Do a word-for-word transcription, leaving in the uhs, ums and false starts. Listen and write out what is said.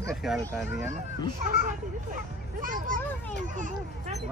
का ख्याल कर रही है ना।